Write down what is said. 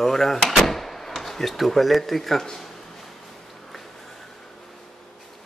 Y estufa eléctrica.